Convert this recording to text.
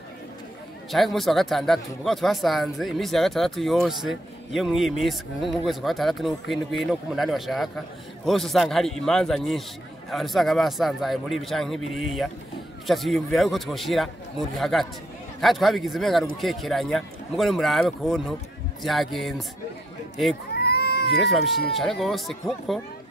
Canke ku munsi wa gatandatu. Mugabo twasanze iminsi ya gatandatu yose iyo mw'iyi minsi, mu kwezi kwa gatandatu n'ukwindwi no k'umunani bashaka hose, usanga hari imanza nyinshi, abantu usanga basanzaye muri ibi canke biriya. Tuca twiyumvira yuko twoshira mu ndwi hagati, kandi twabigize umenga ni ugukekeranya, mugo nimurabe kuntu vyagenze. Ego, ivyo rero turabishimye cane gose kuko.